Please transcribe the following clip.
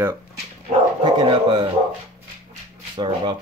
Picking up a, sorry about